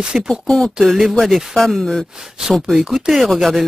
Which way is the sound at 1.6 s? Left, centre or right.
Centre.